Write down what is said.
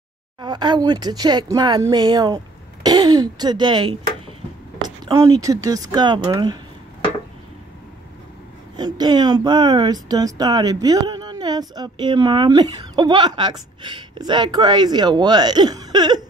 I went to check my mail today, only to discover them damn birds done started building a nest up in my mailbox. Is that crazy or what?